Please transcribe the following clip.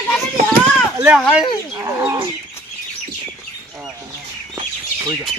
અલે હાય. હોઈ જા.